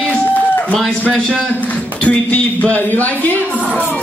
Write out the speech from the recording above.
My special Tweety bird. You like it?